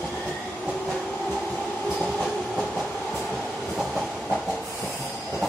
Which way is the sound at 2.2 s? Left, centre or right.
Centre.